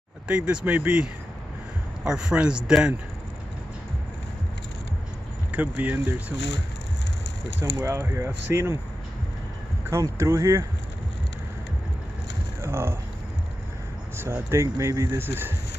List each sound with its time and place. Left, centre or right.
0.3 s speech: centre
5.5 s speech: centre
7.8 s speech: right
9.8 s speech: right
12.6 s a sound: right
14.1 s speech: right